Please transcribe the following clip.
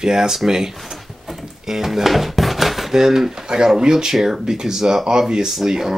If you ask me. And then I got a wheelchair because obviously